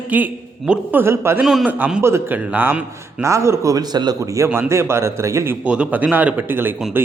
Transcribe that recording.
முற்பகல் 11:50க்கெல்லாம் நாகர்கோவில் செல்லக்கூடிய வந்தே பாரத் ரயில் இப்போது 16 பெட்டிகளை கொண்டு